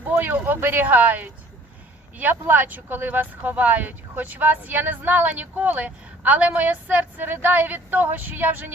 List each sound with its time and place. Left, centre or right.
0.1 s speech: right